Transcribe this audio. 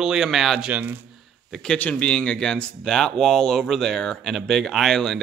Imagine the kitchen being against that wall over there and a big island.